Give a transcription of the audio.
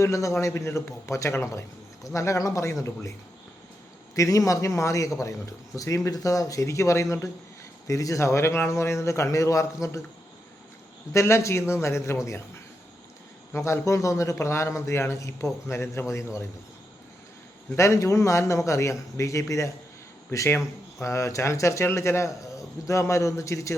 ഇല്ലെന്നൊക്കെ വേണമെങ്കിൽ പിന്നീട് പച്ചക്കള്ളം പറയും. ഇപ്പം നല്ല കള്ളം പറയുന്നുണ്ട് പുള്ളി, തിരിഞ്ഞും മറിഞ്ഞും മാറിയൊക്കെ പറയുന്നുണ്ട്. മുസ്ലിം വിരുദ്ധത ശരിക്ക് പറയുന്നുണ്ട്, തിരിച്ച് സഹോദരങ്ങളാണെന്ന് പറയുന്നുണ്ട്, കണ്ണീർ വാർക്കുന്നുണ്ട്. ഇതെല്ലാം ചെയ്യുന്നത് നരേന്ദ്രമോദിയാണ്. നമുക്ക് അത്ഭുതം തോന്നുന്നൊരു പ്രധാനമന്ത്രിയാണ് ഇപ്പോൾ നരേന്ദ്രമോദി എന്ന് പറയുന്നത്. എന്തായാലും ജൂൺ 4 നമുക്കറിയാം BJPയുടെ വിഷയം. ചാനൽ ചർച്ചകളിൽ ചില വിദ്വാൻമാർ വന്ന് ചിരിച്ച്.